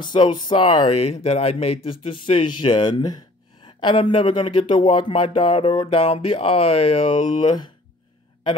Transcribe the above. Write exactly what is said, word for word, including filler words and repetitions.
So sorry that I made this decision, and I'm never gonna get to walk my daughter down the aisle. And